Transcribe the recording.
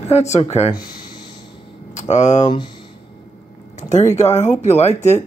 That's okay. There you go. I hope you liked it.